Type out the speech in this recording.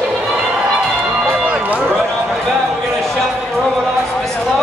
Right off the bat, we get a shot from Robodox.